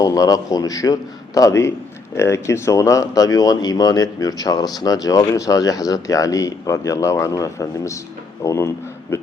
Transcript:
Onlara konuşuyor. Tabi kimse ona tabi o an iman etmiyor. Çağrısına cevap veriyor. Sadece Hazreti Ali radıyallahu anh Efendimiz onun